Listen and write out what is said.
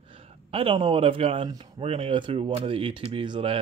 I don't know what I've gotten. We're going to go through one of the ETBs that I